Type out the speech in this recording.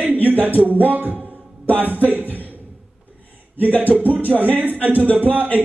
You got to walk by faith. You got to put your hands unto the plow and